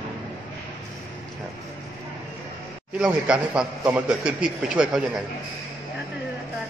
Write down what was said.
ครับ พี่เล่าเหตุการณ์ให้ฟังตอนมันเกิดขึ้นพี่ไปช่วยเขายังไง ก็คือตอน